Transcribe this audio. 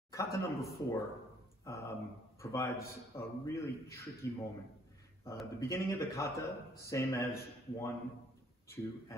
Kata number 4 provides a really tricky moment. The beginning of the kata, same as 1, 2,